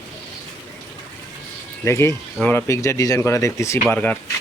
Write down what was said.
দেখি আমরা pizza design করা দেখতেছি, বার্গার।